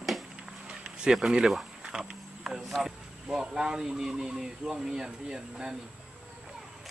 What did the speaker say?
เสียบแบบนี้เลยป่ะ ครับ เติมครับ บอกเล่านี่ ช่วงนี้อันที่อันนั่นนี่